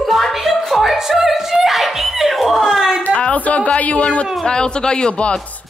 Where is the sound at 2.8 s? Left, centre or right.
Centre.